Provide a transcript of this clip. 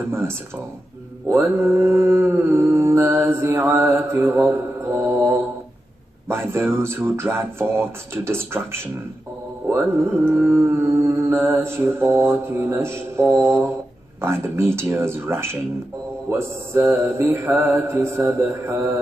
The Merciful. والنازعات غرقا. By those who drag forth to destruction. والناشطات نشطا. By the meteors rushing. والسابحات سبحا.